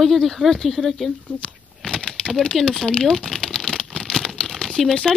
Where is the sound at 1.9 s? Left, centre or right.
Left.